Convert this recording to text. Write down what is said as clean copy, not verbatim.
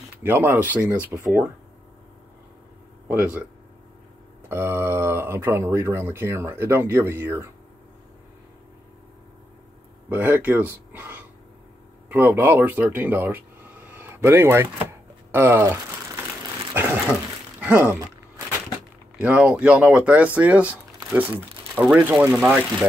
Y'all might have seen this before. What is it? I'm trying to read around the camera. It don't give a year. But heck, it was $12, $13. But anyway, you know, y'all know what this is? This is original in the Nike bag.